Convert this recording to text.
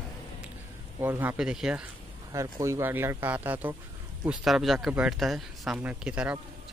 और वहाँ पे देखिए हर कोई बार लड़का आता है तो उस तरफ जाके बैठता है, सामने की तरफ।